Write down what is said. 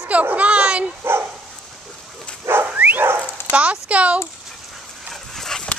Bosco, come on. Bosco.